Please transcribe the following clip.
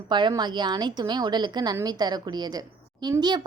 பழம் ஆகிய அனைத்துமே உடலுக்கு நன்மை தரக்கூடியது. இந்திய.